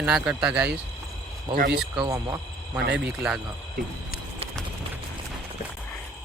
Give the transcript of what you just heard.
ના કરતા ગાઈસ, બહુ રિસ્ક કહું આમાં, મને બીક લાગે.